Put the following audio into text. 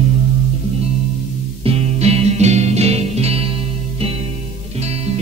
(no speech)